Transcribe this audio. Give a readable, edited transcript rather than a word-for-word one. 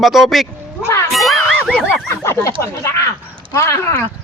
Batopik.